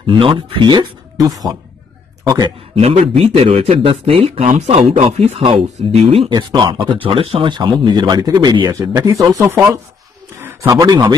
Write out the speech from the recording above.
Not fears to fall. Okay, number B তে রয়েছে the snail comes out of his house during a storm, অর্থাৎ ঝড়ের সময় শামুক নিজের বাড়ি থেকে বেরিয়ে আসে। That is also false. Supporting হবে।